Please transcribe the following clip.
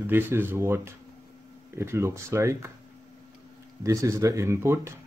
This is what it looks like. This is the input.